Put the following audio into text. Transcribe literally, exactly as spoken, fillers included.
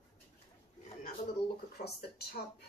Another little look across the top.